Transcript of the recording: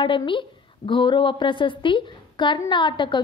Academy ಗೌರವ ಪ್ರಶಸ್ತಿ, ಕರ್ನಾಟಕ.